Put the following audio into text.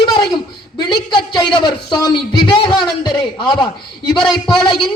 அனைவரையும் விழிக்கச் செய்தவர் சுவாமி விவேகானந்தரே ஆவார். இவரை போல.